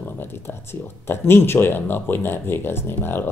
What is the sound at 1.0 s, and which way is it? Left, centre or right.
Speech, left.